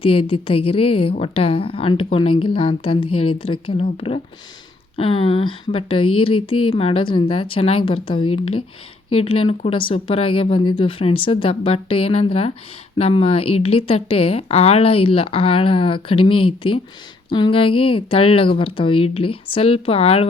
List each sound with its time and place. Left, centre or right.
0.0 s speech: left
4.9 s speech: left